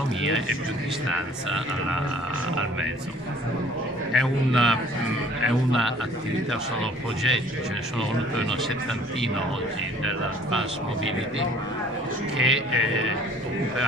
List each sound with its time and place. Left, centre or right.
0.2 s speech: right
4.1 s speech: centre
6.5 s speech: centre
12.4 s speech: right